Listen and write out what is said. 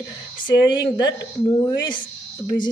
Saying that movies.